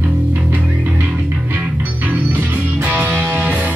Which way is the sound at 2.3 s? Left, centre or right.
Right.